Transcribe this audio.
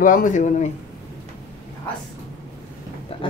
Gawa mo si Uno eh. Taas. Taas.